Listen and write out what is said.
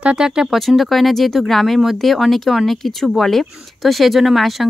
তত একটা পছন্দ করে না, যেহেতু গ্রামের মধ্যে অনেকে অনেক কিছু বলে, তো সেজন্য মায়ের সঙ্গে।